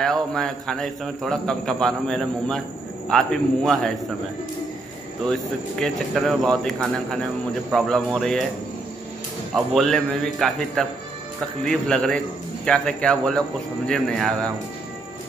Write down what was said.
आया हूँ मैं खाना इस समय थोड़ा कम खा पा रहा हूँ, मेरे मुंह में काफ़ी मुआ है इस समय, तो इसके चक्कर में बहुत ही खाना खाने में मुझे प्रॉब्लम हो रही है और बोलने में भी काफ़ी तकलीफ़ लग रही है, क्या से क्या बोले कुछ समझे में नहीं आ रहा हूँ।